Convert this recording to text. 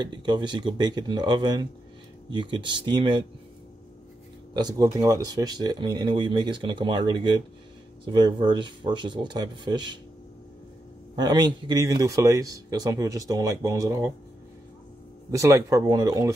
Obviously, you could bake it in the oven. You could steam it. That's the good thing about this fish. I mean, any way you make it, it's going to come out really good. It's a very versatile type of fish. I mean, you could even do fillets because some people just don't like bones at all. This is like probably one of the only